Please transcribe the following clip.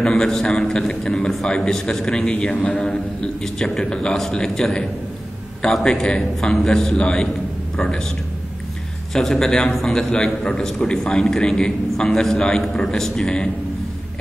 Number 7 का lecture number 5 discuss करेंगे। ये हमारा इस चैप्टर का लास्ट लेक्चर है। टॉपिक है fungus like protist. सबसे पहले हम fungus like protist को डिफाइन करेंगे। Fungus like protist जो है,